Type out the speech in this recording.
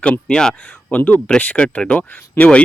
ಕಂಪ್ನಿಯ ಒಂದು brush cutter ಇದು. ನೀವು.